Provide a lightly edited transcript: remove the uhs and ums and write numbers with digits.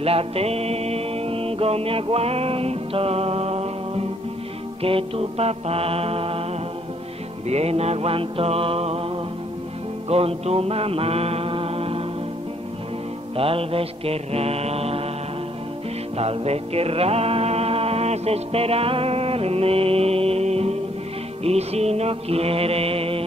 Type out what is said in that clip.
La tengo, me aguanto, que tu papá bien aguantó con tu mamá. Tal vez querrás esperarme, y si no quieres.